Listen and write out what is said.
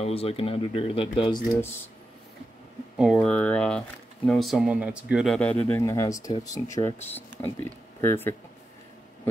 Knows like an editor that does this, or knows someone that's good at editing that has tips and tricks, that'd be perfect.